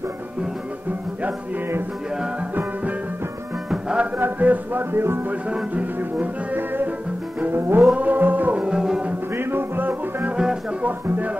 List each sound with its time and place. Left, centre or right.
3.7 s music: centre
4.2 s music: right
5.3 s speech: centre
5.9 s music: right
7.9 s music: right
8.5 s music: centre
9.3 s music: right
10.3 s music: centre
10.8 s music: right